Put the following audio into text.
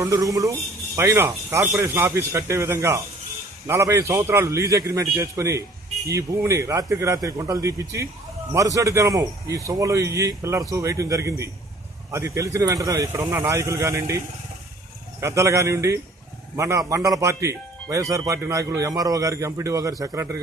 2 రూములు పైన corporation office కట్టే విధంగా 40 సంవత్సరాలు లీజ్ అగ్రిమెంట్ చేసుకుని ఈ భూమిని రాత్రికి రాత్రి గుంటలు తీపిచ్చి మరుసటి దినము ఈ సువ్వలు ఈ పిల్లర్స్ వేయటం జరిగింది. అది తెలిసిన వెంటనే ఇక్కడ ఉన్న నాయకులు కానివ్వండి, పెద్దలు కానివ్వండి, మన మండల పార్టీ వైఎస్ఆర్ పార్టీ నాయకులు ఎంఆర్ఓ గారికి, ఎంపీడీఓ గారి, సెక్రటరీ.